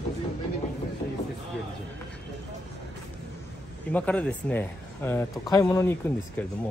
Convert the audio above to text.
今からですね、買い物に行くんですけれども。